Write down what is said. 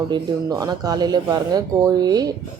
அப்படின்ட்டு இருந்தோம். ஆனால் காலையில் பாருங்கள், கோழி.